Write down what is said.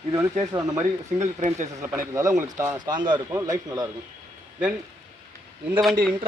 இது வந்து சேசஸ் அந்த மாதிரி சிங்கிள் ஃப்ரேம் சேசஸில் பண்ணிக்கிறதால உங்களுக்கு ஸ்ட்ராங்காக இருக்கும், லைஃப் நல்லாயிருக்கும். தென் இந்த வண்டி.